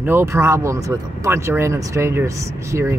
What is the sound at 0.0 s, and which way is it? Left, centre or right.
Speech, centre.